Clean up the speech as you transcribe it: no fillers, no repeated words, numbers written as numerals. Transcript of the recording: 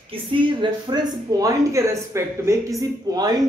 किसी reference point के respect में किसी पॉइंट।